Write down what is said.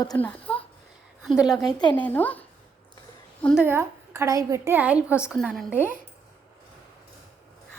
పోతున్నాను. అందులోకైతే నేను ముందుగా కడాయి పెట్టి ఆయిల్ పోసుకున్నానండి.